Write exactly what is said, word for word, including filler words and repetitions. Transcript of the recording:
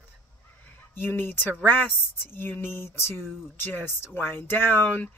You need to rest. You need to just wind down.